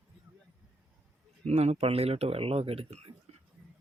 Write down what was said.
ഇന്നാണ് പള്ളിയിലോട്ട് വെള്ളമൊക്കെ എടുക്കുന്നത്.